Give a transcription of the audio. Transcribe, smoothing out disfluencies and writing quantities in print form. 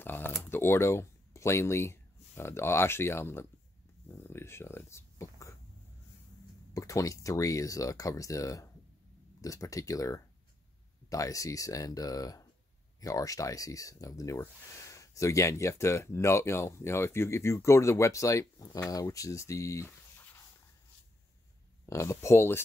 The Ordo, plainly, actually, let me just show that it's book 23 is covers this particular diocese and Archdiocese of the Newark. So again, you have to know, if you go to the website, which is the Paulist.